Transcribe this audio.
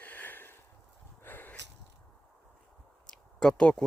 Каток.